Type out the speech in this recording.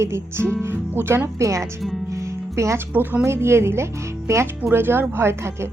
দিচ্ছি কুচানো পেঁয়াজ। পেঁয়াজ প্রথমেই দিয়ে দিলে পেঁয়াজ পুড়ে যাওয়ার ভয় থাকে।